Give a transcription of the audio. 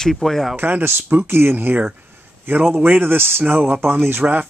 Cheap way out. Kind of spooky in here. You got all the weight of this snow up on these rafters.